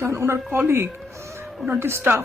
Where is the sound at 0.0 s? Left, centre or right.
Right.